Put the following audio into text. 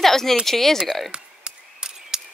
That was nearly 2 years ago.